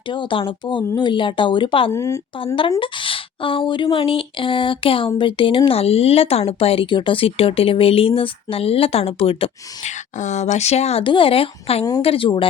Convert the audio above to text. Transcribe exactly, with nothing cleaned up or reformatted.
തണുപ്പോ ഒന്നുമില്ല കേട്ടോ. ഒരു പന്ത്രണ്ട് ഒരു മണി ഒക്കെ ആകുമ്പോഴത്തേനും നല്ല തണുപ്പായിരിക്കും കേട്ടോ. സിറ്റൗട്ടിൽ വെളിയിൽ നിന്ന് നല്ല തണുപ്പ് കിട്ടും. പക്ഷേ അതുവരെ ഭയങ്കര ചൂടായിരിക്കും.